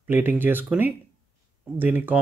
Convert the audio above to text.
Plating చేసుకుని దీని.